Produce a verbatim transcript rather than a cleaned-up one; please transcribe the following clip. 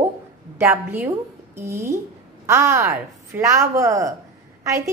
W E R, flower. I think.